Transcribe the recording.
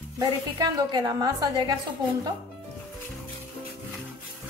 Verificando que la masa llegue a su punto.